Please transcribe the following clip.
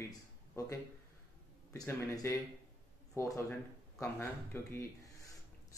Okay, पिछले महीने से 4000 कम है क्योंकि।